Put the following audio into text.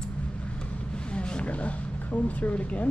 And we're gonna comb through it again.